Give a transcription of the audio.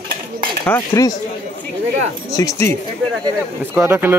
हाँ, 360। इसको आधा किलो।